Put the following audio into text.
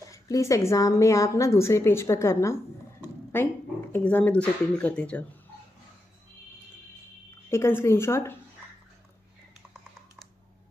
Please exam में आप ना दूसरे पेज पर करना, फाइन, एग्ज़ाम में दूसरे पेज में करते जाओ। Take a screenshot.